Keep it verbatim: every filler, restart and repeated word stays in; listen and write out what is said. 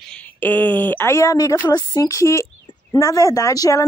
É, aí a amiga falou assim que, na verdade, ela